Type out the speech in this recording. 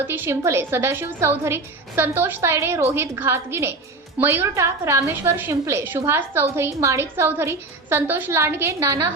Shimpale, Sadashiv Chaudhari, Santosh Tayde, Rohit Ghatgine, Mayur Tak, Rameshwar Shimple, Subhash Chaudhari, Manik Chaudhari, Santosh Landge, Nana.